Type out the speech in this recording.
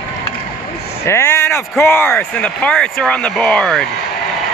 And of course, and the Pirates are on the board.